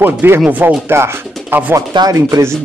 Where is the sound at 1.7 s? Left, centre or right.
Right.